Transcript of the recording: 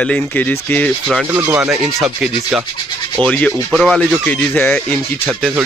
पहले इन केजीज़ के फ्रंट लगवाना है इन सब केजीज़ का, और ये ऊपर वाले जो केजीज़ हैं इनकी छतें थोड़ी।